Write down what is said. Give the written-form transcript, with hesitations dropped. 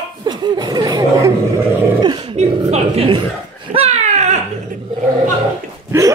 You fucking.